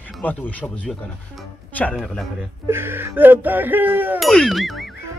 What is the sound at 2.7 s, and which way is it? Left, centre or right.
Speech, right.